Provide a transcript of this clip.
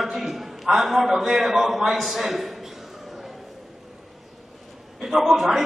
નથી. I am not aware about myself. મિત્રો, બહુ જાણી.